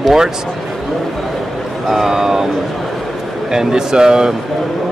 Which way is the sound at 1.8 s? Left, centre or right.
Centre.